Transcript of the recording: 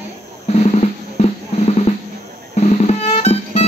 (no speech)